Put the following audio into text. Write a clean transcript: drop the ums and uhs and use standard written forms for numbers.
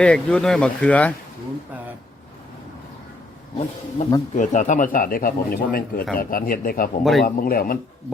เลขอยู่หน่วยมะเขือ 08 มันเกิดจากธรรมชาติเด้ครับผมนี่บ่แม่นเกิดจากการเฮ็ดเด้ครับผม บ่ได้ เพราะว่าเบิ่งแล้วมัน